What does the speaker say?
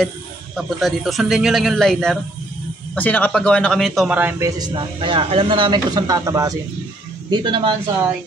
Papunta dito. Sundin nyo lang yung liner. Kasi nakapagawa na kami nito maraming beses na. Kaya alam na namin kung saan tatabasin. Dito naman sa